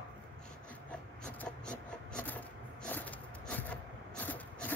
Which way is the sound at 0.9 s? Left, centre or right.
Centre.